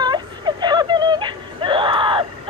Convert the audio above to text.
It's happening!